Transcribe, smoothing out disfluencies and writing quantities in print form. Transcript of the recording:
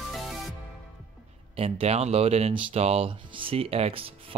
And download and install CX5.